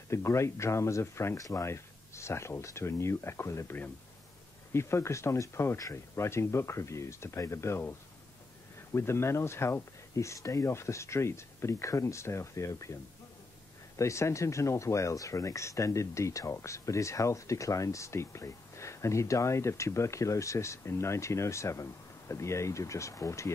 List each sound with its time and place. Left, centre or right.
0.1 s speech: left
4.7 s speech: left
8.9 s speech: left
13.9 s speech: left